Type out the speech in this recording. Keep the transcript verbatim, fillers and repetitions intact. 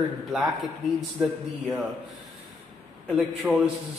Black, it means that the uh, electrolysis.